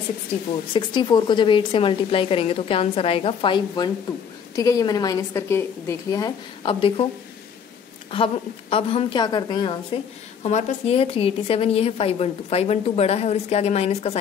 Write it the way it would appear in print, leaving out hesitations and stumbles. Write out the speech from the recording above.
64, 64 को जब 8 से मल्टीप्लाई करेंगे तो क्या आंसर आएगा? 512। ठीक है, ये मैंने माइनस करके देख लिया है। अब देखो अब हम क्या करते हैं, यहाँ से हमारे पास ये है 387, ये है 512, 512 बड़ा है और इसके आगे माइनस का साइन।